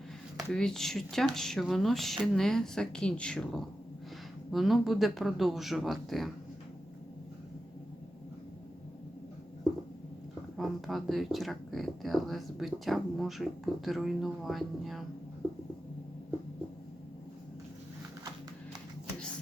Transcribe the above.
Відчуття, що воно ще не закінчило. Воно буде продовжувати. Вам падають ракети, але збиття можуть бути руйнування. І все.